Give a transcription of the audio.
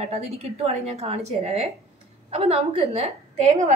കേട്ടോ. അതിനി കിട്ടുവാണെങ്കിൽ ഞാൻ കാണിച്ചു തരാവേ. അപ്പോൾ നമുക്കിന്ന് തേങ്ങ.